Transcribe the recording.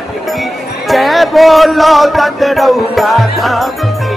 की जय बोलो दंदरौआ धाम की।